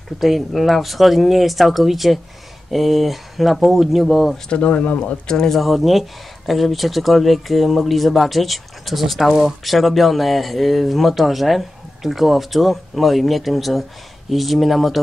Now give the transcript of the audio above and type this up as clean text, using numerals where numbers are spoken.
Tutaj na wschodzie nie jest całkowicie na południu, bo stodołę mam od strony zachodniej, tak żebyście cokolwiek mogli zobaczyć, co zostało przerobione w motorze, trójkołowcu, moim, nie tym co jeździmy na